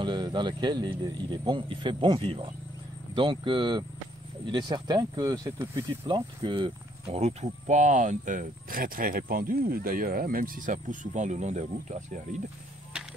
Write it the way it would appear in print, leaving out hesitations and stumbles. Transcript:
Dans lequel il est bon, il fait bon vivre. Donc, il est certain que cette petite plante que on ne retrouve pas très très répandue d'ailleurs, hein, même si ça pousse souvent le long des routes assez arides.